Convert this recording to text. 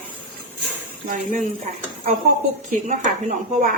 หน่อยหนึ่งค่ะ เอาข้อคลุกคลิกเนาะค่ะพี่น้องเพราะว่า